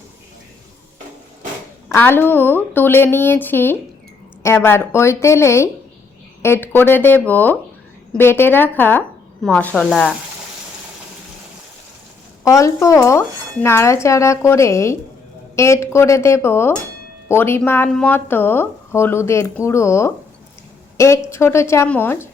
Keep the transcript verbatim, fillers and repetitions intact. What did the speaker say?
আলু তুলে নিয়েছি। এবার ওই তেলেই এড করে দেব বেটে রাখা মশলা। অল্প নাড়াচাড়া করেই এড করে দেব পরিমাণ মতো হলুদের গুঁড়ো, এক ছোটো চামচ।